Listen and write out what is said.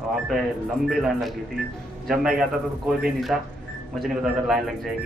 वहाँ पे लंबी लाइन लगी थी। जब मैं गया था तो कोई भी नहीं था, मुझे नहीं पता था लाइन लग जाएगी।